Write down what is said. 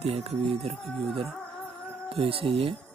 है, कभी इधर कभी उधर, तो ऐसे ये।